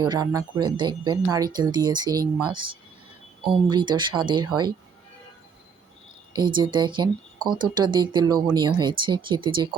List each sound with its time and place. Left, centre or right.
0.0 s speech: centre
3.4 s speech: centre
6.3 s speech: centre